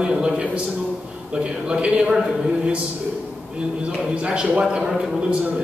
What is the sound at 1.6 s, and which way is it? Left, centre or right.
Speech, right.